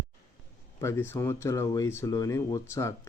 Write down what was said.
10 సంవత్సరాల వయసులోనే ఉత్సాహ్.